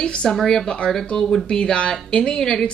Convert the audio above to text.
Brief summary of the article would be that in the United